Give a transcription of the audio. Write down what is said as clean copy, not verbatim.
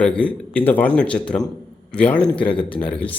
பிறகு இந்த வால் நட்சத்திரம் வியாழன் கிரகத்தின் அருகில்